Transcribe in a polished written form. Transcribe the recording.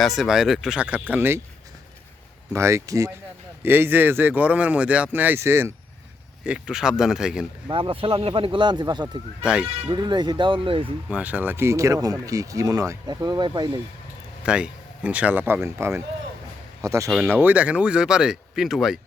আছে, ভাইয়েরও একটু সাক্ষাৎকার নেই। ভাই কি এই যে যে গরমের মধ্যে আপনি আইছেন, একটু সাবধানে থাকেন। বা আমরা সেলানের পানি গুলা আনছি বাসা থেকে। তাই? দুটি লইছি, ডাউল লইছি। মাশাআল্লাহ। কি কিরকম কি কি মনে হয়? এখনো ভাই পাই নাই। তাই? ইনশাআল্লাহ পাবেন, পাবেন, হতাশ হবেন না। ওই দেখেন, ওই যে ওই পারে পিন্টু ভাই।